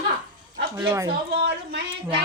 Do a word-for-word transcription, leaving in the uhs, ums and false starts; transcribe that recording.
เอาเปรียบสวรู้ไหม